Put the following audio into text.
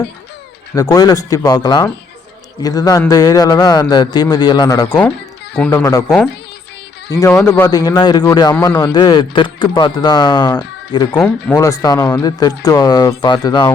இந்த கோயிலை சுற்றி பார்க்கலாம். இதுதான் இந்த ஏரியாவில் தான் அந்த தீமிதியெல்லாம் நடக்கும், குண்டம் நடக்கும். இங்கே வந்து பார்த்திங்கன்னா இருக்கக்கூடிய அம்மன் வந்து தெற்கு பார்த்து தான் இருக்கும். மூலஸ்தானம் வந்து தெற்கு பார்த்து தான்.